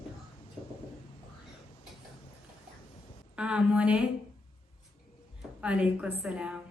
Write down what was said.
ആ മോനെ, വലൈക്കും അസ്സലാം.